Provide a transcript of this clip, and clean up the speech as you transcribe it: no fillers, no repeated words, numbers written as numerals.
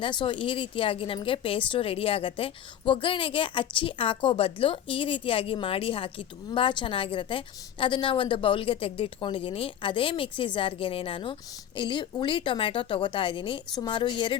So ಈ ರೀತಿಯಾಗಿ ನಮಗೆ ಪೇಸ್ಟು ರೆಡಿ ಆಗುತ್ತೆ. ಒಗ್ಗರಣೆಗೆ ಅಚ್ಚಿ ಹಾಕೋ ಬದಲು ಈ ರೀತಿಯಾಗಿ ಮಾಡಿ ಹಾಕಿ, ತುಂಬ ಚೆನ್ನಾಗಿರುತ್ತೆ. ಅದನ್ನು ಒಂದು ಬೌಲ್ಗೆ ತೆಗೆದಿಟ್ಕೊಂಡಿದ್ದೀನಿ. ಅದೇ ಮಿಕ್ಸಿ ಜಾರ್ಗೆ ನಾನು ಇಲ್ಲಿ ಹುಳಿ ಟೊಮ್ಯಾಟೊ ತೊಗೋತಾ ಇದ್ದೀನಿ. ಸುಮಾರು 2.